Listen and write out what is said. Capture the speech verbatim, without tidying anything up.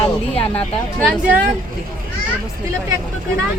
आली आणि आता थोडंसं झोपते. इकडं बसले. तिला पॅक पकडा.